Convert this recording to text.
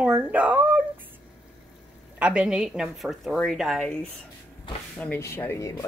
Corn dogs. I've been eating them for 3 days. Let me show you.